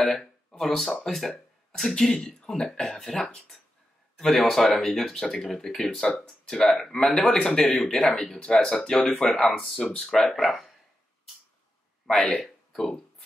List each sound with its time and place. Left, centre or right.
0.0 s a sound: centre
0.6 s speech: centre
12.1 s speech: centre